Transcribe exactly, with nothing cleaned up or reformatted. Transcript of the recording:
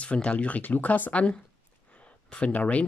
Von der Lyrik Lukas an, von der Rain.